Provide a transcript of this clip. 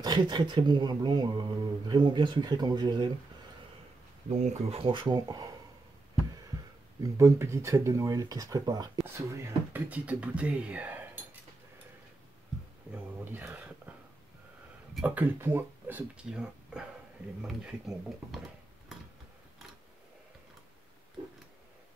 Très très très bon vin blanc, vraiment bien sucré comme je les aime. Donc franchement, une bonne petite fête de Noël qui se prépare. S'ouvrir la petite bouteille. Et on va vous dire à quel point ce petit vin est magnifiquement bon.